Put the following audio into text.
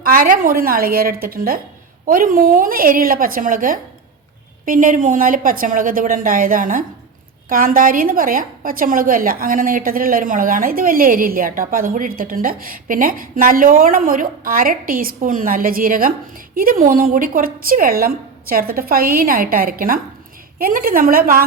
അരമുറി നാളികേരം എടുത്തിട്ടുണ്ട്. ഒരു 3 എരിയുള്ള പച്ചമുളക്, പിന്നെ ഒരു 3-4 പച്ചമുളക് ഇതിവിടെ ഉണ്ടായതാണ്. കാന്താരി എന്ന് പറയാം, പച്ചമുളകും അല്ല, അങ്ങനെ നീട്ടത്തിലുള്ളൊരു മുളകാണ്. ഇത് വലിയ എരിയില്ല കേട്ടോ, അപ്പോൾ അതും കൂടി എടുത്തിട്ടുണ്ട്. പിന്നെ നല്ലോണം ഒരു അര ടീസ്പൂൺ നല്ല ജീരകം. ഇത് മൂന്നും കൂടി കുറച്ച് വെള്ളം ചേർത്തിട്ട് ഫൈനായിട്ട് അരയ്ക്കണം. എന്നിട്ട് നമ്മൾ